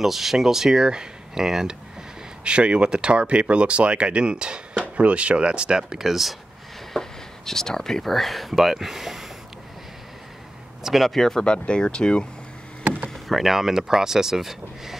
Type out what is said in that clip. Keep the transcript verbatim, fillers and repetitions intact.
Shingles here and show you what the tar paper looks like. I didn't really show that step because it's just tar paper, but it's been up here for about a day or two. Right now I'm in the process of